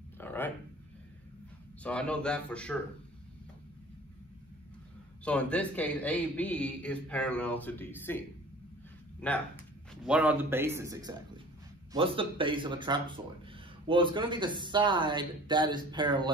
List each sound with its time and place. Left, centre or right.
0.2 s a sound: centre
1.8 s a man's voice: centre
5.2 s a man's voice: centre
9.2 s a man's voice: centre